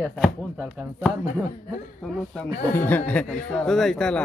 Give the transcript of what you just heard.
Hasta punta alcanzar. No estamos a descansar. Entonces ahí está la.